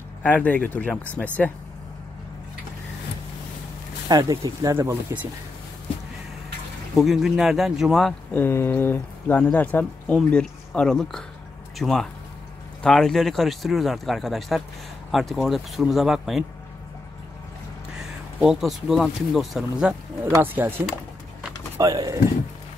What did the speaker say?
Erdek'e götüreceğim kısmetse. Erdek'tekiler de balık yesin. Bugün günlerden Cuma, zannedersem 11 Aralık Cuma. Tarihleri karıştırıyoruz artık arkadaşlar. Artık orada kusurumuza bakmayın. Oltası olan tüm dostlarımıza rast gelsin. Ay ay ay.